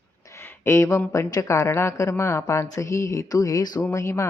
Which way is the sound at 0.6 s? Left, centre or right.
Left.